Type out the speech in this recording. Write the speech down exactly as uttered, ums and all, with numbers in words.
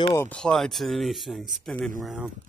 It'll apply to anything spinning around.